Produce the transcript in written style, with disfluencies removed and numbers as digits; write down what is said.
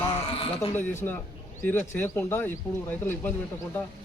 గతంలో చేసిన తీరుగా చేయకుండా ఇప్పుడు రైతులను ఇబ్బంది పెట్టకుండా.